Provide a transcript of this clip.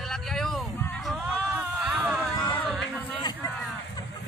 Lagi ayo.